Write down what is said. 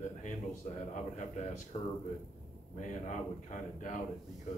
That handles that. I would have to ask her, but man, I would kind of doubt it because.